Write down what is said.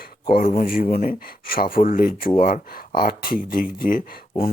কর্মজীবনে সাফল্যের জোয়ার, আর্থিক দিক দিয়ে।